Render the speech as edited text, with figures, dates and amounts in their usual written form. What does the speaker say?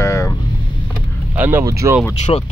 I never drove a truck.